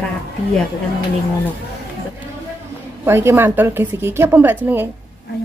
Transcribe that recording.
Rabi aku kan ngene ngono. Wah, iki mantul, guys, iki. Iki apa, Mbak, jenenge?